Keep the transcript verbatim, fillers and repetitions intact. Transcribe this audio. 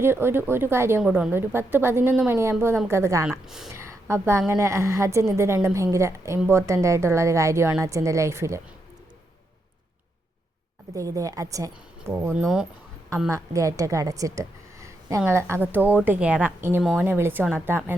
ഒരു ഒരു കാര്യം കൂടെ ഉണ്ട്. ഒരു പത്ത് പതിനൊന്ന് മണിയാകുമ്പോൾ നമുക്കത് കാണാം. അപ്പോൾ അങ്ങനെ അച്ഛൻ ഇത് രണ്ടും ഭയങ്കര ഇമ്പോർട്ടന്റ് ആയിട്ടുള്ളൊരു കാര്യമാണ് അച്ഛന്റെ ലൈഫിൽ. അപ്പോഴത്തേക്ക് ഇതേ അച്ഛൻ പോകുന്നു. അമ്മ ഗേറ്റൊക്കെ അടച്ചിട്ട് ഞങ്ങൾ അകത്തോട്ട് കയറാം, ഇനി മോനെ വിളിച്ചുണർത്താം.